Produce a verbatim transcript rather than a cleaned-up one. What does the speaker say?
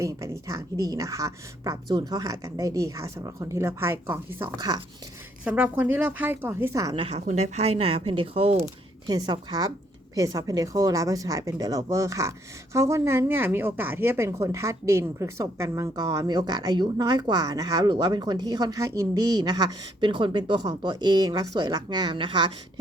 เองไปในทางที่ดีนะคะ ปรับจูนเข้าหากันได้ดีค่ะสำหรับคนที่เลือกไพ่กองที่ สอง ค่ะ สำหรับคนที่เลือกไพ่กองที่ สาม นะคะ คุณได้ไพ่ Nine of Pentacle Ten of Cups Page of Pentacle และใบสุดท้ายเป็น The Lover ค่ะ เขาคนนั้นเนี่ยมีโอกาสที่จะเป็นคนธาตุดินพฤษภกันย์มังกร มีโอกาสอายุน้อยกว่านะคะ หรือว่าเป็นคนที่ค่อนข้างอินดี้นะคะ เป็นคนเป็นตัวของตัวเอง รักสวยรักงามนะคะ